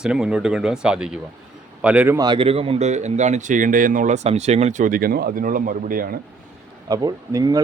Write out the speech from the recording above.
മുന്നോട്ട് കൊണ്ടുപോകാൻ സാധിക്കുക. പലരും ആഗ്രഹമുണ്ട്, എന്താണ് ചെയ്യേണ്ടതെന്നുള്ള സംശയങ്ങൾ ചോദിക്കുന്നു. അതിനുള്ള മറുപടിയാണ്. അപ്പോൾ നിങ്ങൾ.